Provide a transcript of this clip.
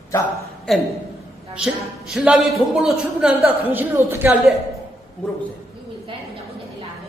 자, N. 신랑이 돈 벌러 출근한다. 당신은 어떻게 할래? 물어보세요. Quý vị sáng chồng dậy đi làm.